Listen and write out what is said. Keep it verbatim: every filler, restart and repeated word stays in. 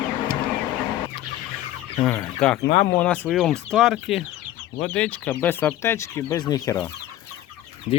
Так, нам на своєму старті водичка без аптечки, без ніхера.